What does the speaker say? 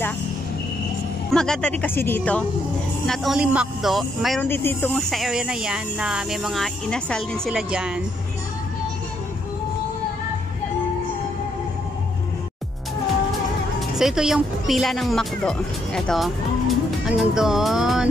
Maganda rin kasi dito. Not only McDo, mayroon din dito sa area na yan na may mga inasal din sila dyan. So ito yung pila ng McDo. Ito. Hanggang doon.